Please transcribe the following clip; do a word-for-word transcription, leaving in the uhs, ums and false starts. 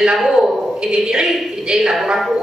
Lavoro e dei diritti dei lavoratori.